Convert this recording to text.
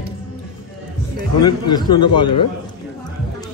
অনেক রেস্টুরেন্টে পাওয়া যাবে।